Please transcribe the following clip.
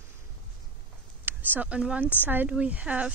So on one side we have